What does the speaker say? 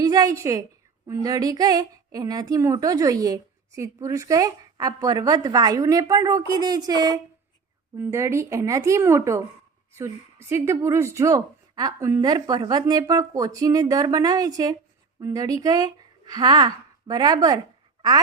જાય છે. ઉંદરડી કહે, એનાથી મોટો જોઈએ. સિદ્ધ પુરુષ કહે, આ પર્વત વાયુને પણ રોકી દે છે. ઉંદરડી, એનાથી મોટો. સિદ્ધ પુરુષ, જો, આ ઉંદર પર્વતને પણ કોચીને દર બનાવે છે. ઉંદરડી કહે, હા, બરાબર. આ.